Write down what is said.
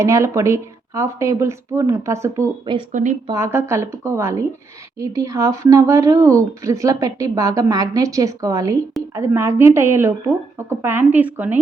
ధనియాల పొడి, half table spoon పసుపు వేసుకొని బాగా కలుపుకోవాలి. ఇది half an hour ఫ్రిడ్జ్లో పెట్టి బాగా మ్యాగ్నేట్ చేసుకోవాలి. అది మ్యాగ్నేట్ అయ్యేలోపు ఒక ప్యాన్ తీసుకొని.